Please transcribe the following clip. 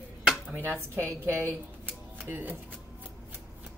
I mean, that's KK.